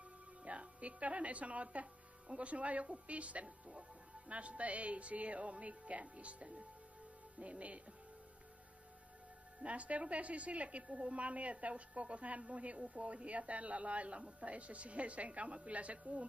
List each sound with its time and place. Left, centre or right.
0.4 s a woman's voice: right
9.6 s a woman's voice: right